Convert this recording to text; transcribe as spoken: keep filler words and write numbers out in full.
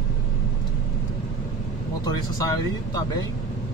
O motorista saiu ali, tá bem.